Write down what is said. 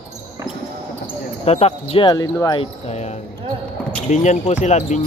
Tatak Gel in white. Ayan. Biñan po sila, Biñan.